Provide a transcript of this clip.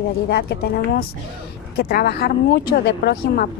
Solidaridad, que tenemos que trabajar mucho de prójimo a